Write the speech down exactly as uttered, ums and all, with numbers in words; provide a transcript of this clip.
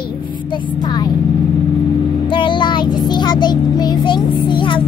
This time. They're alive. You see how they're moving? See how